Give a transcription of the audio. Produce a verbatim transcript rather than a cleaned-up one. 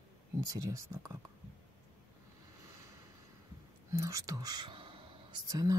Интересно как. Ну что ж, сцена.